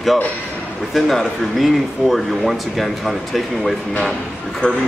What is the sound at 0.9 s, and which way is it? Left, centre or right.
Speech, centre.